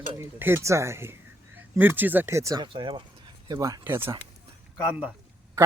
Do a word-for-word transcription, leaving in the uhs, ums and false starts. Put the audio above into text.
ठेचा आहे, मिरचीचा ठेचा. हे बा ठेचा. कांदा.